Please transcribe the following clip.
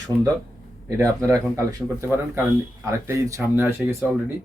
সুন্দর। এটা আপনারা এখন কালেকশন করতে পারেন, কারণ আরেকটা ঈদ সামনে এসে গেছে অলরেডি।